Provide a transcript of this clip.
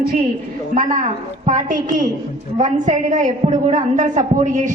నుంచి మన పార్టీకి వన్ సైడ్ గా ఎప్పుడు కూడా అందరు సపోర్ట్ చేసి.